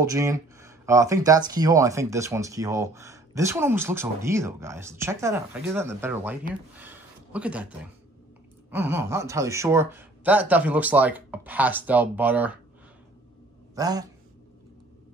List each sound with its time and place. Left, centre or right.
0.0 s speech: centre
6.8 s a sound: centre
8.6 s speech: centre
13.7 s speech: centre